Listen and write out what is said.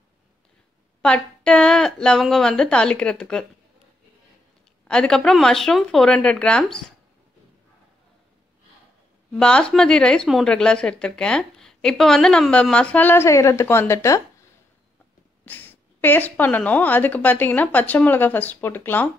பட்டை லவங்கம் வந்து தாளிக்கிறதுக்கு. அதுக்கப்புறம் mushroom 400 grams, basmati rice 3.5 class எடுத்திருக்கேன். இப்போ வந்து நம்ம மசாலா செய்கிறதுக்கு வந்துட்டு பேஸ்ட் பண்ணணும். அதுக்கு பார்த்தீங்கன்னா பச்சை மிளகா ஃபஸ்ட் போட்டுக்கலாம்.